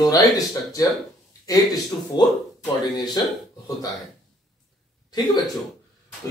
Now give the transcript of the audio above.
Chloride structure 8:4 coordination होता है। ठीक है बच्चों, तो।